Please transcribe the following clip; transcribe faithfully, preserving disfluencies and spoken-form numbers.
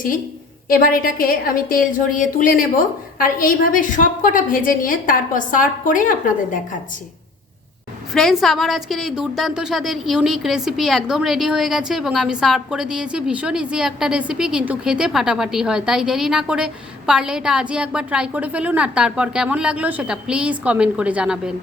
এবার এটাকে আমি তেল ঝরিয়ে তুলে নেব আর এইভাবে সবকটা ভেজে নিয়ে তারপর সার্ভ করে আপনাদের দেখাচ্ছি। ফ্রেন্ডস, আমার আজকের এই দুর্দান্ত স্বাদের ইউনিক রেসিপি একদম রেডি হয়ে গেছে এবং আমি সার্ভ করে দিয়েছি। ভীষণ ইজি একটা রেসিপি, কিন্তু খেতে ফাটাফাটি হয়। তাই দেরি না করে পারলে এটা আজই একবার ট্রাই করে ফেলুন আর তারপর কেমন লাগলো সেটা প্লিজ কমেন্ট করে জানাবেন।